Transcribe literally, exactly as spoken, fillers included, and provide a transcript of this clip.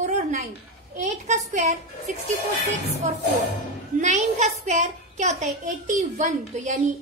और nine, eight का square sixty four, six और फोर, नाइन का स्क्वायर क्या होता है एटी वन, तो यानी।